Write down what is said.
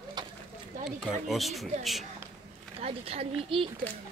Look at ostrich. Daddy, can you eat them?